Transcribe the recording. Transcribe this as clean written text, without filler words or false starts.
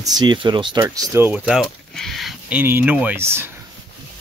Let's see if it'll start still without any noise.